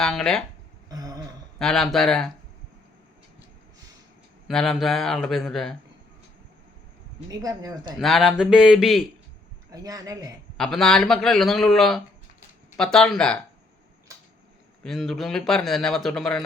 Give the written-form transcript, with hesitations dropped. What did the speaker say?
ആങ്ങളെ. ആ. നാലാമത്തെ ആരാ? നാലാമത്തെ ആളുടെ പേര്? നീ പറഞ്ഞു. നാലാമത്തെ ബേബി. അത് ഞാനല്ലേ? അപ്പം നാല് മക്കളല്ലേ നിങ്ങളുള്ളോ? 10 ആളുണ്ടാ? പിന്നെ എന്തുട്ട് നിങ്ങൾ പറഞ്ഞു തന്നെ 10 വട്ടം പറയണ.